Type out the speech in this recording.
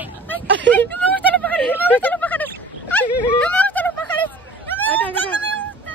Ay, no me gustan los pájaros, no me gustan los pájaros. Ay, no me gustan los pájaros. No me gustan, no me gustan.